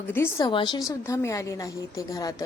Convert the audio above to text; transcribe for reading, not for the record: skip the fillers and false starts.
अगदीच सवाशीण सुद्धा मिळाली नाही इथे घरात.